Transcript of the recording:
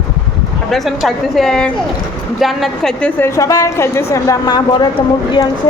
আব্রাসান খাইতেছে, জান্নাত খাইতেছে, সবাই খাইতেছে। আমরা মা বড় একটা মুরগি আনছে।